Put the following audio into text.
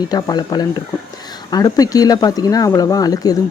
நீட்டாக பளபளன்னு இருக்கும். அடுப்பு கீழே பார்த்தீங்கன்னா அவ்வளோவா அழுக்கு எதுவும்.